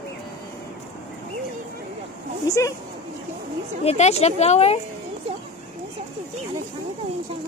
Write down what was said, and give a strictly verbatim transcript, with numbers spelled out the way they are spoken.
You see? You touch the flower?